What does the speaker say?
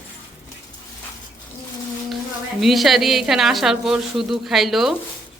মিশারি এখানে আসার পর শুধু খাইলো।